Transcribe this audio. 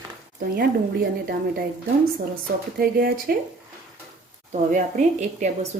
તો અહીંયા ડુંગળી અને ટામેટાં એકદમ સરસ સોફ્ટ થઈ ગયા છે. તો હવે આપણે 1 ટેબલસ્પૂન.